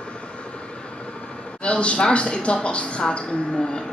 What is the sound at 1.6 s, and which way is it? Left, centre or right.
Speech, left.